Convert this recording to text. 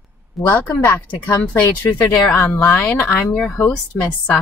Welcome back to Come Play Truth or Dare Online. I'm your host, Miss